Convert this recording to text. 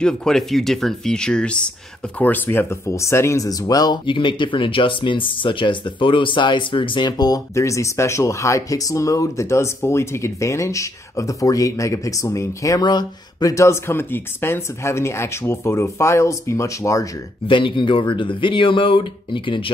Do have quite a few different features. Of course, we have the full settings as well. You can make different adjustments, such as the photo size, for example. There is a special high pixel mode that does fully take advantage of the 48 megapixel main camera, but it does come at the expense of having the actual photo files be much larger. Then you can go over to the video mode and you can adjust